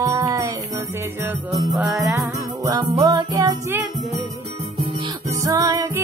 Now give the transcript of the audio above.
Você jogou fora o amor que eu te dei, o sonho que